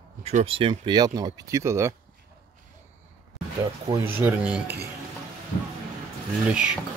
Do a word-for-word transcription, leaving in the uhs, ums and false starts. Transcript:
Ну что, всем приятного аппетита, да? Такой жирненький лещик.